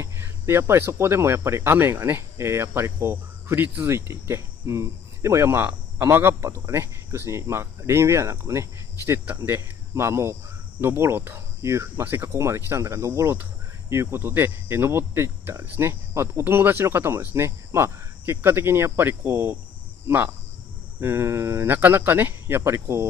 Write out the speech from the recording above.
で、やっぱりそこでもやっぱり雨がね、やっぱりこう、降り続いていて、うん。でもいやまあ、雨がっぱとかね、要するにまあ、レインウェアなんかもね、着てったんで、まあもう、登ろうという、まあせっかくここまで来たんだから登ろうということで、登っていったらですね、まあお友達の方もですね、まあ結果的にやっぱりこう、まあ、なかなかね、やっぱりこう、